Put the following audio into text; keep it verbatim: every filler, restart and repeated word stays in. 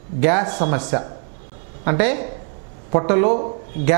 Gas సమస్య అంటే పొట్టలో గ్యాస్.